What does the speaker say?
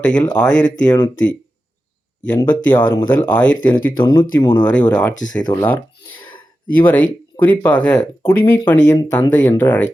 1786 முதல் 1793 வரை ஒரு ஆட்சி செய்துள்ளார். இவரை குறிப்பாக குடிமைப் பணியின் தந்தை என்று.